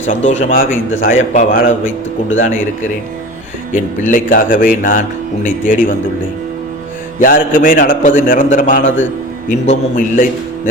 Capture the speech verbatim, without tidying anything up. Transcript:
சந்தோஷமாக இந்த சாயப்பா வாழ வைத்து கொண்டுதானே இருக்கிறேன். என் பிள்ளைக்காகவே நான் உன்னை தேடி வந்துள்ளேன். யாருக்குமே நடப்பது நிரந்தரமானது, இன்பமும் இல்லை.